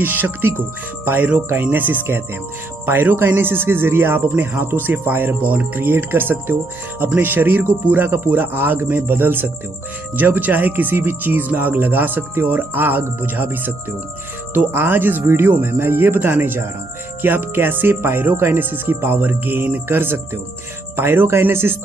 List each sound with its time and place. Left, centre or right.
0.0 s speech: right